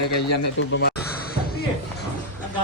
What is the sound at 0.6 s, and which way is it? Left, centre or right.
Speech, left.